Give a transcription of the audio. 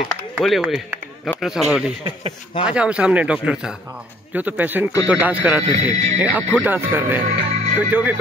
बोलिए बोलिए डॉक्टर साहब, बोलिए। आज हम सामने डॉक्टर साहब जो तो पेशेंट को तो डांस कराते थे, आप खुद डांस कर रहे हैं, तो जो भी।